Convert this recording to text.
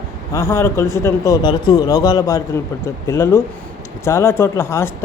ఆహార కలుషితంతో తరచూ రోగాల బారిన పడుతున్న పిల్లలు చాలా చోట్ల.